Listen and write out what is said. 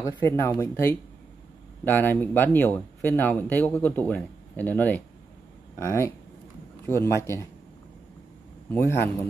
Cái phiên nào mình thấy đài này mình bán nhiều rồi, phiên nào mình thấy có cái con tụ này, đây nó đây. Đấy, chuồn mạch này, mối hàn của.